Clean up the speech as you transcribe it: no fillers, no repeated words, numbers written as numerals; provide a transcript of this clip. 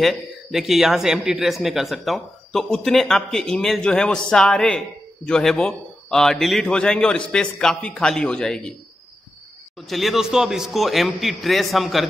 है, देखिए यहाँ से एम्प्टी ट्रेस में कर सकता हूँ, तो उतने आपके ईमेल जो है वो सारे जो है वो डिलीट हो जाएंगे और स्पेस काफी खाली हो जाएगी। तो चलिए दोस्तों, अब इसको एम्प्टी ट्रेस हम कर